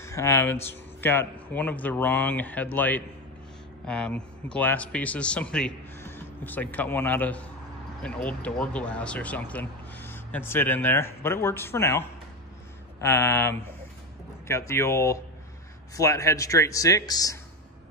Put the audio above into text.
It's got one of the wrong headlight glass pieces. Somebody looks like cut one out of an old door glass or something and fit in there, but it works for now. Got the old flathead straight six.